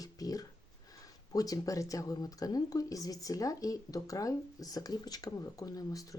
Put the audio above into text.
Пір. Потім перетягуємо тканинку і звідсіля і до краю з закріпочками виконуємо строчок.